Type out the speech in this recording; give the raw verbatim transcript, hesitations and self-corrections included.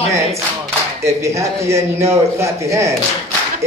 Hands. If you're happy and you know it, clap your hands.